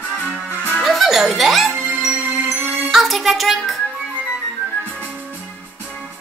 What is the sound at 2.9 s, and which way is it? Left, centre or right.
Music, centre.